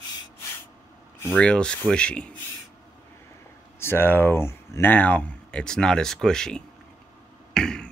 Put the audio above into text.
Real squishy. So now it's not as squishy.